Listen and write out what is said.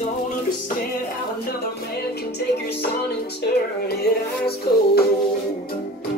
Don't understand how another man can take your son and turn it ice cold.